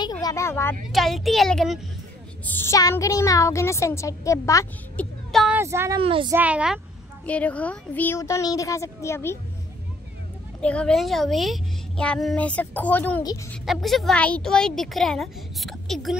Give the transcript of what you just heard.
क्योंकि यहाँ पे हवा चलती है, लेकिन शाम के टाइम आओगे ना सनसेट के बाद इतना ज़्यादा मज़ा आएगा। ये देखो व्यू तो नहीं दिखा सकती अभी। देखो फ्रेंड्स अभी यहाँ मैं इसे खो दूंगी तब किसी वाइट वाइट दिख रहा है ना, इसको इग्नोर।